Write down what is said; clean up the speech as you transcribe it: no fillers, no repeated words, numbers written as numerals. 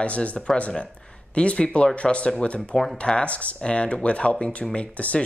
The president. These people are trusted with important tasks and with helping to make decisions.